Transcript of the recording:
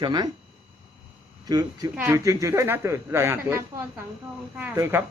ใช่ไหม ชื่อจริงชื่อได้นะเธอรายงานตัว ธนพรสังทองค่ะ เธอครับ